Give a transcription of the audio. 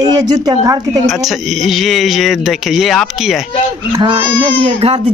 ये जूते घर की। अच्छा, ये देखे, ये आपकी है? हाँ, मेरी घर।